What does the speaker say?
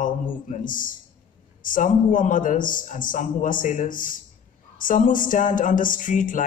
Movements, some who are mothers and some who are sailors, some who stand under street lights.